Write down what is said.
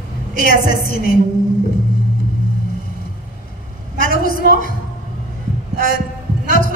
Et assassiné. Malheureusement, notre